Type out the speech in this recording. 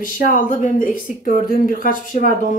Bir şey aldı. Benim de eksik gördüğüm birkaç bir şey vardı.